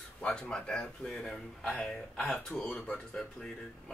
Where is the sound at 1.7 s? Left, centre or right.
Centre.